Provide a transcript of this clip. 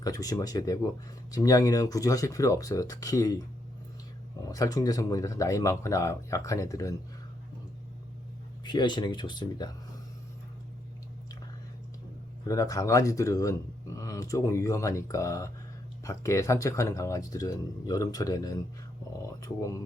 조심하셔야 되고, 집냥이는 굳이 하실 필요 없어요. 특히 살충제 성분이라서 나이 많거나 약한 애들은 피하시는 게 좋습니다. 그러나 강아지들은 조금 위험하니까 밖에 산책하는 강아지들은 여름철에는 조금